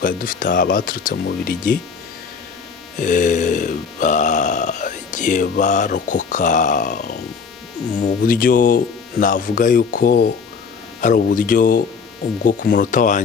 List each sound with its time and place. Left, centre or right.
0.0 s burping: left
3.0 s burping: left